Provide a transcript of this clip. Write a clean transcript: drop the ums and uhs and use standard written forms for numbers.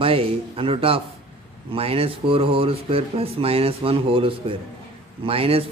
By under root of minus 4 whole square plus minus 1 whole square minus.